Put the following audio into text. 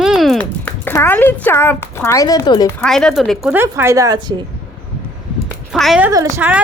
খালি চা ফায়দা তোলে, ফায়দা তোলে, কোথায় ফায়দা আছে? ফায়দা তোলে সারা।